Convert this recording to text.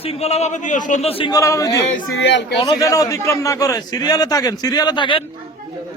শৃঙ্খলা ভাবে দিও, সুন্দর শৃঙ্খলা ভাবে দিও, কোনো যেন অতিক্রম না করে। সিরিয়ালে থাকেন, সিরিয়ালে থাকেন।